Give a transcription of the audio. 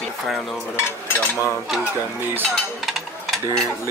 The family over there. Got mom, Duke, got niece, Derek.